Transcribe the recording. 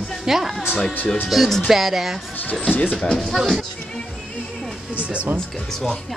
Yeah. Like she looks badass. She looks badass. She is a badass. Is this one? This one. Yeah.